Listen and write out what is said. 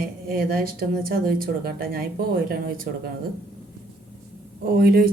ഏതാ ഇഷ്ടം എന്ന് വെച്ചാൽ അത് ഒഴിച്ച് കൊടുക്കാം കേട്ടോ. ഞാനിപ്പോൾ ഓയിലാണ് ഒഴിച്ച് കൊടുക്കുന്നത്. ഓയിൽ.